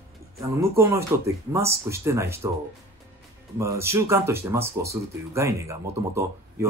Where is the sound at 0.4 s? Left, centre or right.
Centre.